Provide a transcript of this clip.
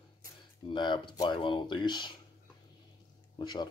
nabbed by one of these, which are